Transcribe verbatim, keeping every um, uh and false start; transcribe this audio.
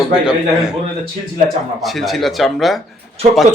ভাই, এই দেখেন গরুর এটা ছিলছিলা চামড়া, পাতলা ছিলছিলা চামড়া। ছোট্ট।